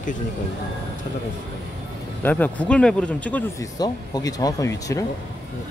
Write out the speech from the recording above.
해주니까 이거 찾아갈 수 있다. 랄프야, 구글맵으로 좀 찍어줄 수 있어? 거기 정확한 위치를? 어?